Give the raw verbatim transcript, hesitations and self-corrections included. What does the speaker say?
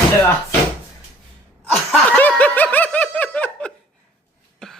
Diba?